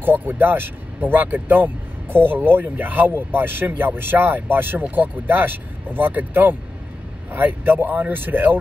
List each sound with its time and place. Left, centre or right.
0.0 s speech: right